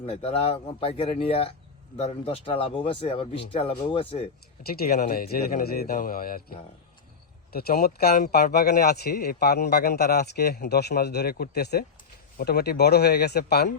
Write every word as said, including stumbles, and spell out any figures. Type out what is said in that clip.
নাই, তারা পাইকারি নিয়ে ধরেন দশটা লাভও আছে, আবার বিশটা লাভও আছে। ঠিক ঠিকানা নাই, যে যেখানে যে দাম হয় আর কি। হ্যাঁ। তো চমৎকার, আমি পান বাগানে আছি। এই পান বাগান তারা আজকে দশ মাস ধরে করতেছে, মোটামুটি বড় হয়ে গেছে পান।